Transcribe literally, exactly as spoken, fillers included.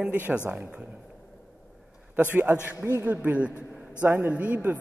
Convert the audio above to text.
Ähnlicher sein können. Dass wir als Spiegelbild seine Liebe